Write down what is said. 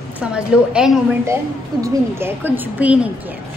समझ लो end moment है, कुछ भी नहीं किया है, कुछ भी नहीं किया है।